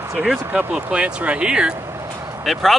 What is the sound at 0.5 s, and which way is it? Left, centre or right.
Speech, centre.